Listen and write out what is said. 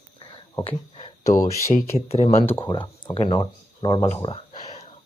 ওকে, তো সেই ক্ষেত্রে মান্দুক হোরা, ওকে, not normal হোরা।